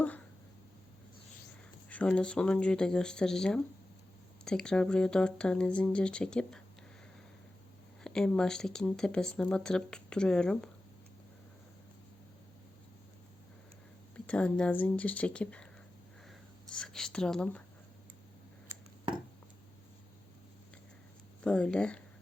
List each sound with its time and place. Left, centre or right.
1.9 s speech: centre
8.0 s speech: centre
14.3 s speech: centre
21.4 s speech: centre